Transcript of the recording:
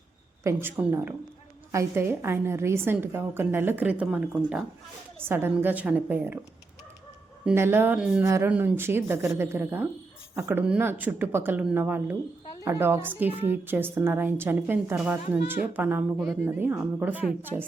పెంచుకున్నారు. అయితే ఆయన రీసెంట్గా ఒక నెల క్రితం అనుకుంటా సడన్గా చనిపోయారు. నెలన్నర నుంచి దగ్గర దగ్గరగా అక్కడ ఉన్న చుట్టుపక్కల ఉన్న వాళ్ళు ఆ డాగ్స్కి ఫీడ్ చేస్తున్నారు. ఆయన చనిపోయిన తర్వాత నుంచి పనామె కూడా ఉన్నది, ఆమె కూడా ఫీడ్ చేస్తున్నారు.